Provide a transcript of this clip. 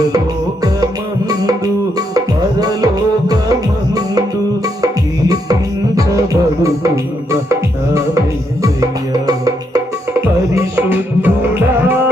లోకమందు పరలోకమందు కీర్తించబడుతున్న నా మెస్సయ్యా, పరిశుద్ధుడా.